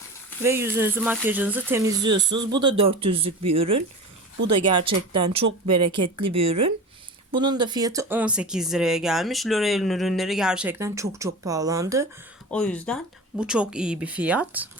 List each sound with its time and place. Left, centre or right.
0.4 s speech: centre
4.9 s speech: centre
12.5 s speech: centre